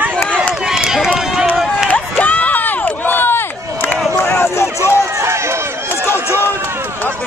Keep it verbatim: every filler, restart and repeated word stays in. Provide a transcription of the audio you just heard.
Come on, George! Let's go! Come on! Come on, let's go, George! Let's go, George!